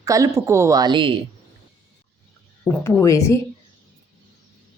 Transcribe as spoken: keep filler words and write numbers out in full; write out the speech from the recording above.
కలుపుకోవాలి. ఉప్పు వేసి.